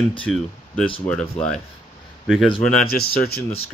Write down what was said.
Into this word of life. Because we're not just searching the